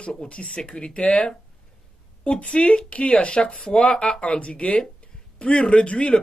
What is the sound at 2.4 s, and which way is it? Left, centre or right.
Speech, left.